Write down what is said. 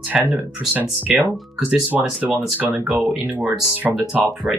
10% scale, because this one is the one that's going to go inwards from the top right.